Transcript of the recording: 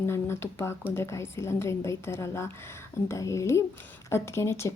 ನನ್ನ ತುಪ್ಪ ಹಾಕು ಅಂದರೆ ಕಾಯಿಸಿಲ್ಲ ಅಂದರೆ ಏನು ಬೈತಾರಲ್ಲ ಅಂತ ಹೇಳಿ ಅದಕ್ಕೇ.